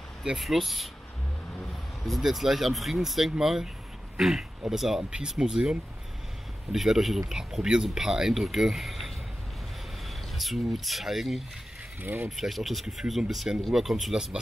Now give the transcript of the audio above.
Der Fluss. Wir sind jetzt gleich am Friedensdenkmal, oder besser am Peace Museum. Und ich werde euch so probieren, so ein paar Eindrücke zu zeigen, ne, und vielleicht auch das Gefühl so ein bisschen rüberkommen zu lassen, was